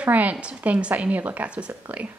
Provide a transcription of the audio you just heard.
Different things that you need to look at specifically.